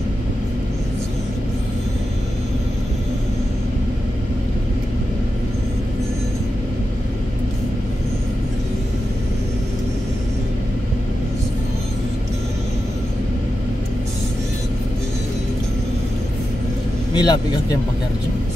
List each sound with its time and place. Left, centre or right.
17.1 s vehicle: centre